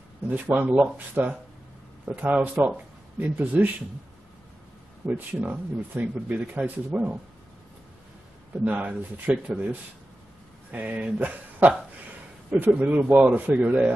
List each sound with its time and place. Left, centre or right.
0.3 s a man's voice: right
5.0 s a man's voice: right
8.6 s a man's voice: right
10.7 s a man's voice: right